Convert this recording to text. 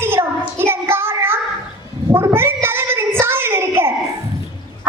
இதன் காரணம் ஒரு பெருந்தலைவரின் சாயல் இருக்க.